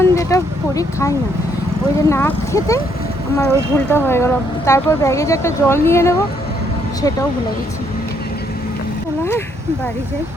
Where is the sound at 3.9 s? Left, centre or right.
Centre.